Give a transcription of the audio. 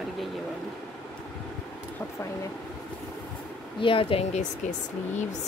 ये वाली बहुत फाइन है। ये आ जाएंगे इसके स्लीव्स।